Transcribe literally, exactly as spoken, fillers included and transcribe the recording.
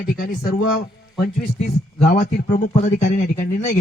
ठिकाणी सर्व पंचवीस तीस गावातील प्रमुख पदाधिकाऱ्यांनी या ठिकाणी निर्णय घेतला.